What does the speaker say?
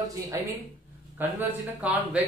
I mean converging convex.